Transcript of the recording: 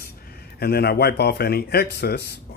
And then I wipe off any excess.